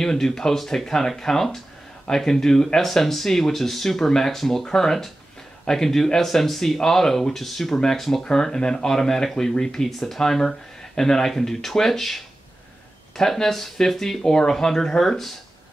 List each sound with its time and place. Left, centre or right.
0.0 s speech: centre
7.7 s speech: centre
9.8 s speech: centre